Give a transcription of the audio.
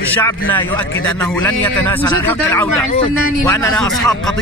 شعبنا يؤكد أنه لن يتنازل عن حق العودة، وأننا أصحاب قضية.